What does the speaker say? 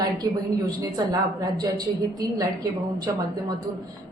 लाडकी बहीण योजनेचा लाभ राज्याचे हे तीन लाडके भाऊंच्या माध्यमातून.